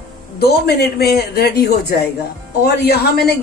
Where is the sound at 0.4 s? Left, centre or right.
Left.